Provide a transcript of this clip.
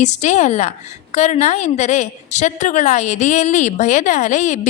ಇಷ್ಟೇ ಅಲ್ಲ, ಕರ್ಣ ಎಂದರೆ ಶತ್ರುಗಳ ಎದೆಯಲ್ಲಿ ಭಯದ ಅಲೆ.